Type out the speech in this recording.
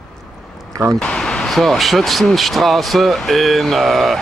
Krank. So, Schützenstraße in.